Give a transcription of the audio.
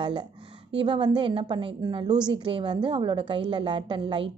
வேலை. இவ வந்து என்ன பண்ணி, லூசி கிரே வந்து அவளோட கையில் லேட்டன் லைட்.